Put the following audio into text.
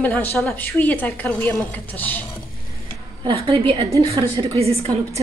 نكملها ان شاء الله بشوية تاع الكروية، ما نكثرش. راه قريب يأذن، خرجت هذوك les escalopes.